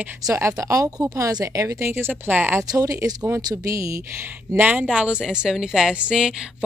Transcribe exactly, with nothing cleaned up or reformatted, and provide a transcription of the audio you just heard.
So after all coupons and everything is applied, I told it it's going to be nine dollars and seventy-five cents.